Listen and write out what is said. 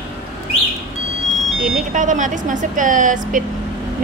Ini kita otomatis masuk ke speed.